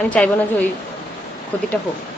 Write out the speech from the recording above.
আমি চাইবো না যে ওই ক্ষতিটা হোক।